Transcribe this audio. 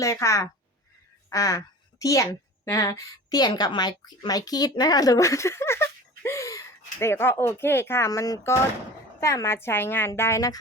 เลยค่ะ เทียนนะคะเทียนกับไม้ขีดนะคะทุกคน แต่ก็โอเคค่ะ มันก็สามารถใช้งานได้นะคะ